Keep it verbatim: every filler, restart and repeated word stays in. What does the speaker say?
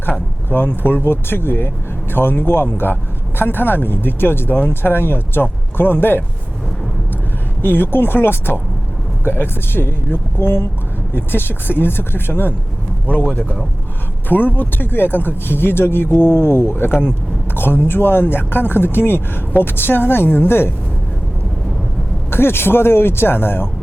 그런 볼보 특유의 견고함과 탄탄함이 느껴지던 차량이었죠. 그런데 이 육십 클러스터, 그러니까 엑스씨 육십 이 티식스 인스크립션은 뭐라고 해야 될까요? 볼보 특유의 약간 그 기계적이고 약간 건조한 약간 그 느낌이 없지 않아 있는데 그게 주가 되어 있지 않아요.